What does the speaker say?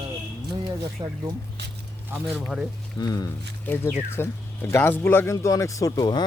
নুয়ে গেছে একদম আমের ভারে। এই যে দেখছেন গাছগুলা কিন্তু অনেক ছোট। হ্যাঁ।